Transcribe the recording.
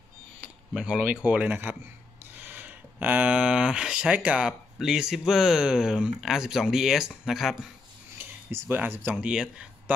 เหมือนของรถไมคโครเลยนะครับ ใช้กับ receiver R12DS นะครับ receiver R12DS.